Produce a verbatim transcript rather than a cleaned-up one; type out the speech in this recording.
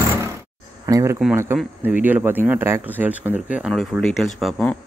அனைவருக்கும் வணக்கம். இந்த வீடியோவில் பார்த்தீங்கன்னா டிராக்டர் சேல்ஸ்க்கு வந்திருக்கு. அதனுடைய ஃபுல் டீட்டெயில்ஸ் பார்ப்போம்.